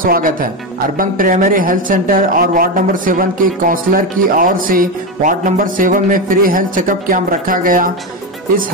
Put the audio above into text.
स्वागत है। Urban primary health centre और वार्ड नंबर 7 के काउंसलर की ओर से वार्ड नंबर 7 में free health checkup camp रखा गया। इस।